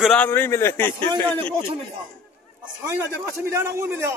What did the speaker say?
رات نہیں ملے۔ سائیں نے راشن ملیا۔ سائیں دا راشن ملیا نا، او ملیا۔